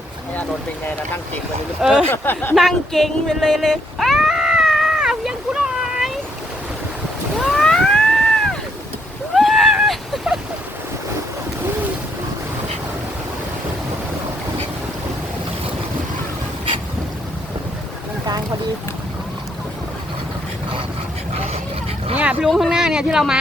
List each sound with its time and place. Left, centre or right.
1.8 s speech: centre
2.0 s speech: left
2.6 s cat: centre
7.3 s cat: centre
9.3 s a sound: centre
22.1 s vehicle: centre
22.4 s speech: centre
22.7 s speech: centre